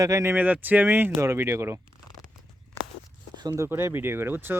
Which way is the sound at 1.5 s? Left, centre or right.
Right.